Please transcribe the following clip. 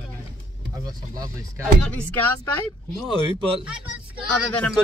I've got some lovely scars. Have you got any scars, babe? No, but... Other than a